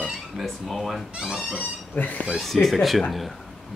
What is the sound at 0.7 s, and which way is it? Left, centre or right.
Speech, centre.